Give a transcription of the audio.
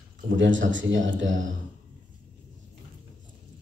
Kemudian saksinya ada.